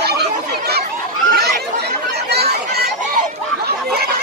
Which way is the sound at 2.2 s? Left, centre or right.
Right.